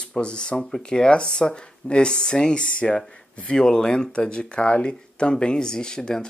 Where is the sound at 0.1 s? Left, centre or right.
Left.